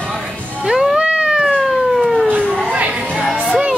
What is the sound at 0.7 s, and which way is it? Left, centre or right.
Music, centre.